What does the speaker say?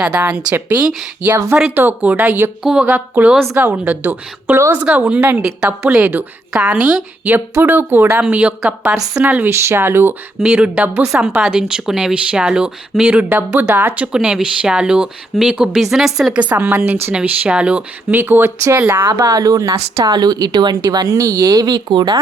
కదా అని చెప్పి ఎవరితో కూడా ఎక్కువగా క్లోజ్గా ఉండొద్దు. క్లోజ్గా ఉండండి, తప్పు లేదు. కానీ ఎప్పుడూ కూడా మీ యొక్క పర్సనల్ విషయాలు, మీరు డబ్బు సంపాదించుకునే విషయాలు, మీరు డబ్బు దాచుకునే విషయాలు, మీకు బిజినెస్లకు సంబంధించిన విషయాలు, మీకు వచ్చే లాభాలు నష్టాలు ఇటువంటివన్నీ ఏవి కూడా.